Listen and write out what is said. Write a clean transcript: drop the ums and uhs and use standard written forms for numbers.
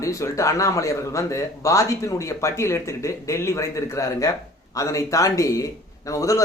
அப்படின்னு சொல்லிட்டு அண்ணாமலை அவர்கள் வந்து பாதிப்பினுடைய பட்டியல் எடுத்துக்கிட்டு டெல்லி விரைந்திருக்கிறாருங்க. அதனை தாண்டி நம்ம முதல்வர்